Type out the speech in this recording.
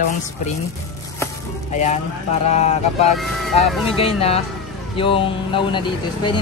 Dalawang spring. Ayan, para kapag bumigay na yung nauna dito is pwede.